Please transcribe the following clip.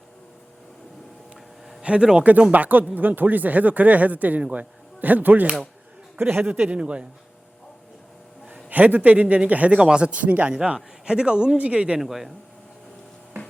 헤드를 어깨 좀 막고 그건 돌리세요. 헤드, 그래 헤드 때리는 거예요. 헤드 돌리라고. 그래 헤드 때리는 거예요. 헤드 때린다는 게 헤드가 와서 튀는 게 아니라 헤드가 움직여야 되는 거예요.